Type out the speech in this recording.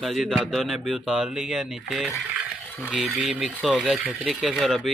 जी दादो ने भी उतार ली है, नीचे घी भी मिक्स हो गया अच्छे तरीके से। और अभी।